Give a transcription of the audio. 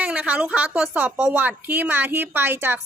นะคะ ลูกค้าตรวจสอบประวัติที่มาที่ไปจาก